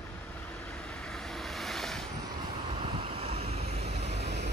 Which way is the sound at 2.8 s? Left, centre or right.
Centre.